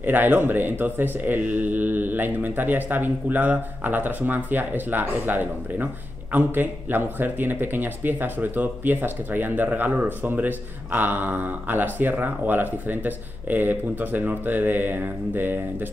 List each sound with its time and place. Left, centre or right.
0.0 s speech: right